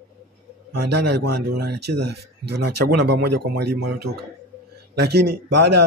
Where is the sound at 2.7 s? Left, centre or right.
Right.